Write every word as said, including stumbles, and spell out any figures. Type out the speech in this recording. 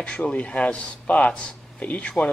Actually has spots for each one.